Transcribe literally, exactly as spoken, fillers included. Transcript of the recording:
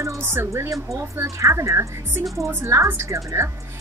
Sir William Arthur Kavanagh, Singapore's last governor.